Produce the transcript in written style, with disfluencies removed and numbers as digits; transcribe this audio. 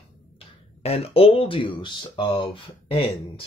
An old use of end.